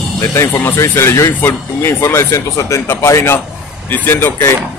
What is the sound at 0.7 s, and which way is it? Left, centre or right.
Speech, left.